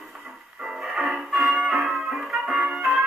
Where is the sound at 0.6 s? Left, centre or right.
Centre.